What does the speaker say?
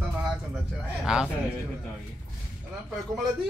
Enojada con la chela. Ah, sí. No, pero como les digo.